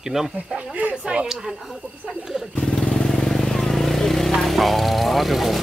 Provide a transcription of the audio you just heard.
กินน้ำ อ๋อ เดี๋ยวผม